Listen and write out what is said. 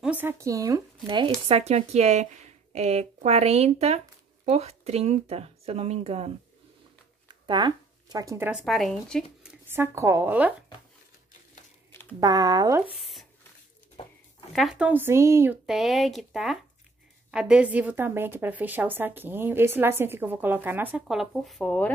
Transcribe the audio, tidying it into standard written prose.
Um saquinho, né? Esse saquinho aqui é 40 por 30, se eu não me engano, tá? Saquinho transparente, sacola, balas, cartãozinho, tag, tá? Adesivo também aqui pra fechar o saquinho. Esse lacinho aqui que eu vou colocar na sacola por fora.